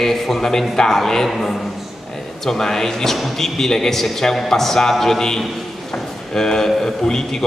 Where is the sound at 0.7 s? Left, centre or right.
Centre.